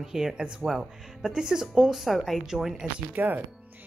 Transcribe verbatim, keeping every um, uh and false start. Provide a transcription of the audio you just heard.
Here as well. But this is also a join as you go.